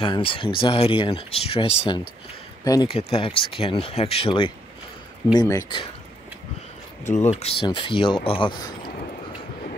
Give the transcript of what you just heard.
Anxiety and stress and panic attacks can actually mimic the looks and feel of